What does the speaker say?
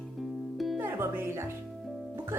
Merhaba beyler. Bu